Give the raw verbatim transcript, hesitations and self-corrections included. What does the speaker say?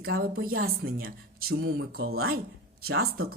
Цікаве пояснення, чому Миколай часто.